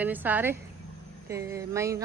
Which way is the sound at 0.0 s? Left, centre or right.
Centre.